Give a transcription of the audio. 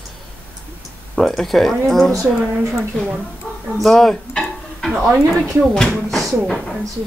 Right, okay. I'm gonna build a sword and I'm gonna try and kill one. No! No, I'm gonna kill one with a sword and see.